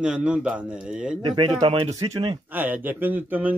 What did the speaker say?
Não dá, né? E aí Depende do tamanho do sítio, né? Ah, é, depende do tamanho.